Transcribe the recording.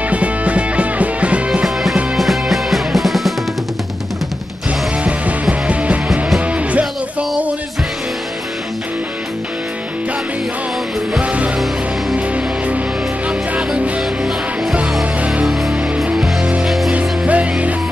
Telephone is ringing, got me on the run. I'm driving in my car now, anticipating.